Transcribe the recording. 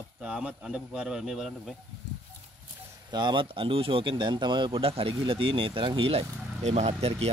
තාමත් අඬපු පාරවල් මේ බලන්නකෝ මේ. තාමත් අඬු ෂෝකෙන් දැන් තමයි පොඩ්ඩක් හරි ගිහිල්ලා තියෙන්නේ. ඒ තරම් හීලයි. මේ මහත්තයාට.